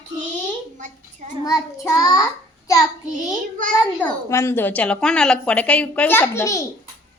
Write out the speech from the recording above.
મચ્છર, ચકલી, વંદો. વંદો. ચલો, કોણ અલગ પડે? કયું કયું શબ્દ? ચકલી.